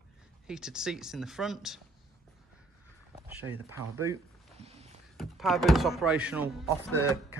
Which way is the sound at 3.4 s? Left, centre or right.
Centre.